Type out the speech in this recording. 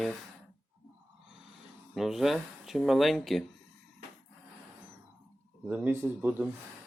Ну вже чималенькі. За місяць будемо.